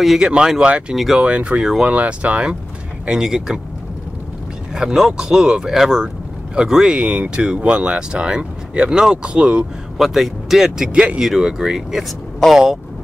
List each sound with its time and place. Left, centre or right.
0.0 s speech: centre
0.9 s speech: centre
1.2 s speech: centre
4.7 s speech: centre
9.9 s speech: centre